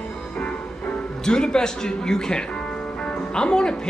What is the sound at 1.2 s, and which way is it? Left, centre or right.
Speech, centre.